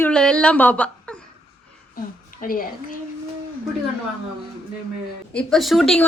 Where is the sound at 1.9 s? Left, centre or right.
Left.